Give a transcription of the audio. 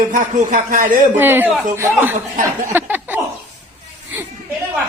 ค่าครูค่าคายเด้อ หมดสุกหมดหมด เป็นได้วะ